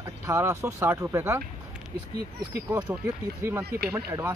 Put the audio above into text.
1860 रुपये का। इसकी कॉस्ट होती है 3 मंथ की पेमेंट एडवांस।